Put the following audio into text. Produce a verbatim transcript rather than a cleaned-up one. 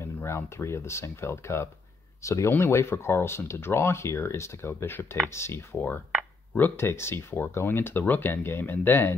In round three of the Sinquefield Cup. So the only way for Carlsen to draw here is to go bishop takes c four, rook takes c four, going into the rook endgame, and then